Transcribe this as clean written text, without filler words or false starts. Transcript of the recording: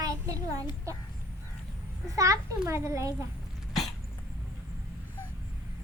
எடுத்துட்டு வந்துட்டேன். சாப்பிட்டு முதல்ல இதை.